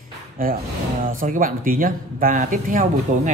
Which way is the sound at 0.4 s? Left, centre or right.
Right.